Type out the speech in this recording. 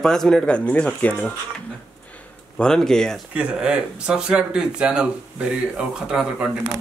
5 मिनटको हानिदिनै सकिहाल्यो। भन नि के यार। के छ? ए, subscribe to channel, very अब खतरा खतरा कन्टेन्ट।